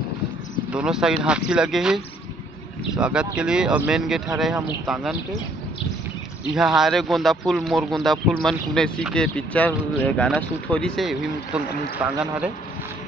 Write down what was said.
दोनों साइड हाथी लगे हे स्वागत के लिए। और मेन गेट हरे यहाँ मुक्तांगन के। यहाँ हारे गोंदा फूल मोर गोंदा फूल मन कुरैशी के पिक्चर गाना शूट हो रही से वही मुक्तांगन हरे।